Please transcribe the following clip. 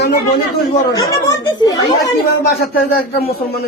আমরা বোনের দোষ বড় না। আমরা বলতেছি। কিভাবে বাসার থেকে একটা মুসলমান।